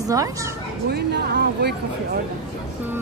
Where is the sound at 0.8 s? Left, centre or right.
Right.